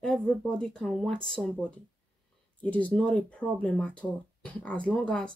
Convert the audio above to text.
Everybody can want somebody. It is not a problem at all. As long as